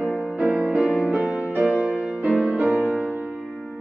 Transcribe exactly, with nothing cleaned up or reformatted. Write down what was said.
(no speech)